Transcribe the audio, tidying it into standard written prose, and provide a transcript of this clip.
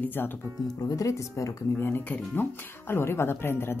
Realizzato, poi comunque lo vedrete, spero che mi viene carino. Allora io vado a prendere.